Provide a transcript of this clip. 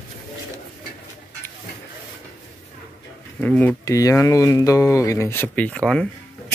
Kemudian untuk ini speakon.